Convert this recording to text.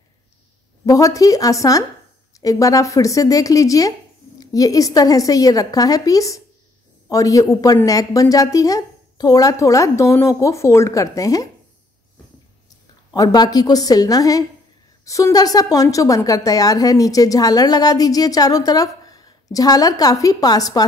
बहुत ही आसान, एक बार आप फिर से देख लीजिए। ये इस तरह से ये रखा है पीस और ये ऊपर नेक बन जाती है। थोड़ा थोड़ा दोनों को फोल्ड करते हैं और बाकी को सिलना है। सुंदर सा पोंचो बनकर तैयार है। नीचे झालर लगा दीजिए चारों तरफ। झालर काफी पास पास।